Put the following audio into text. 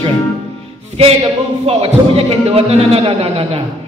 Scared to move forward. Toya can do it. No, no, no, no, no, no, no.